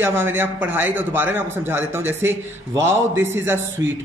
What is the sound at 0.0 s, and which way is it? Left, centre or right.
A man's voice, centre.